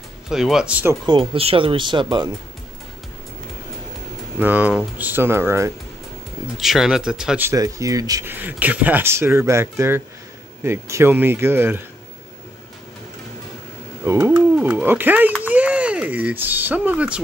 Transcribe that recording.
Tell you what, still cool. Let's try the reset button. No, still not right. Try not to touch that huge capacitor back there. It'd kill me good. Ooh, okay, yay! Some of it's